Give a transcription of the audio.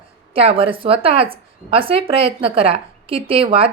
त्यावर स्वतःच असे प्रयत्न करा की ते वाद्य.